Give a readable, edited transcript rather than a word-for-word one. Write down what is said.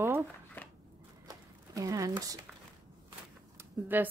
And this